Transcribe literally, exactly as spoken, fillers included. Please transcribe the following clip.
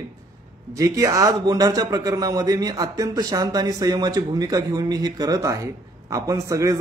जे की आज बोंढारच्या प्रकरणामध्ये मी अत्यंत शांत आणि संयमाची भूमिका घेऊन मी हे करत आहे. आपण सगळे.